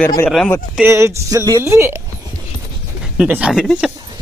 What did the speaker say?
रहे हैं, बहुत तेज जल्दी जल्दी।